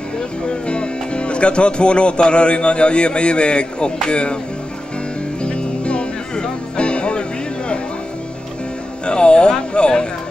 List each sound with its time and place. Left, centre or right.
0.5 s speech: left
5.4 s music: left
9.0 s speech: left